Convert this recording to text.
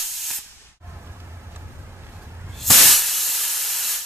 (no speech)